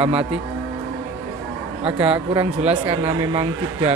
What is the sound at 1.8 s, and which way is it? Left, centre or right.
Speech, centre.